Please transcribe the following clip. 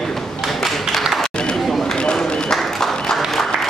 Thank you so much.